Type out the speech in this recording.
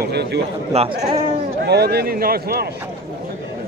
الله يحفظكم. مواضيني 12.